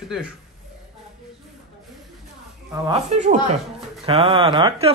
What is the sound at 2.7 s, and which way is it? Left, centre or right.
Speech, centre.